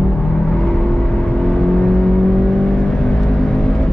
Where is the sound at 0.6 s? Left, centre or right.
Centre.